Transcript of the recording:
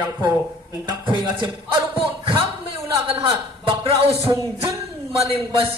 Rangko indakkuengachim. Aro bon·kame una aganaha, bakrao songjinma ine